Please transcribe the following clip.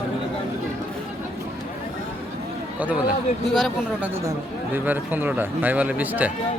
কত বলে? দুইবারে 15টা দুধ হবে। দুইবারে 15টা, ভাই বলে 20টা।